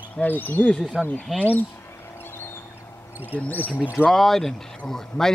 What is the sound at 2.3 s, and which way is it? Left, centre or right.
Duck, left.